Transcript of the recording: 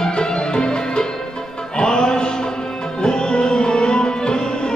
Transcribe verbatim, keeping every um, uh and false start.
Aşk.